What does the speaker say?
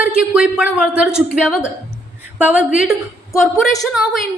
કે કોઈ પણ વળતર ચૂકવ્યા વગર power grid corporation of.